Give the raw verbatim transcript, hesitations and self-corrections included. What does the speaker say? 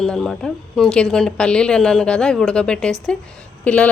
అనమాట. ఇంకెదిగోండి పల్లీలు అన్నాను కదా, అవి ఉడకబెట్టేస్తే పిల్లలు.